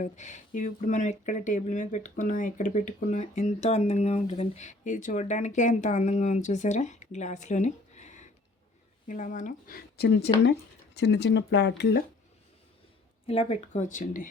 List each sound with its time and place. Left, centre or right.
0.0 s speech: left
13.2 s speech: left